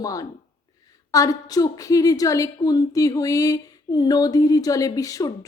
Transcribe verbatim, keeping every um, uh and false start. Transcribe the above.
আর চোখের জলে কুন্তি হয়ে নদীর জলে বিসর্জন।